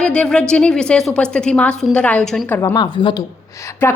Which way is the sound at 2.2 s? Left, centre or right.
Centre.